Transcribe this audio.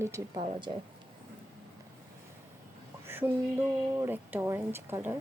পাওয়া যায়। খুব সুন্দর একটা অরেঞ্জ কালার।